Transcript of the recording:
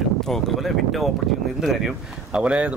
അതുപോലെ window open ചെയ്യുന്ന എന്ത് കാര്യവും അതുപോലെ.